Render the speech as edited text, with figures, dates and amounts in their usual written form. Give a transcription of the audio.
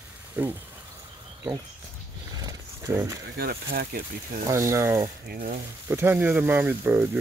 Ooh, don't. Okay. I gotta pack it because I know. You know. But Tanya the mommy bird,